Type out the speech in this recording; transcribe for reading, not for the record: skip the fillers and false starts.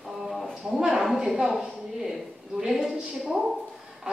정말 아무 대가 없이 노래해 주시고.